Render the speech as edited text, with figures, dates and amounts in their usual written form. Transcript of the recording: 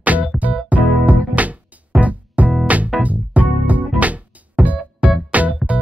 (no speech)